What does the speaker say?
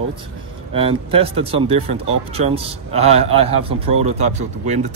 And tested some different options. I have some prototypes with wind.